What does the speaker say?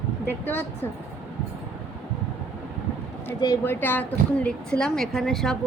দেখতে পাচ্ছ? এই যে এই বইটা এতক্ষণ লিখছিলাম, এখানে সব।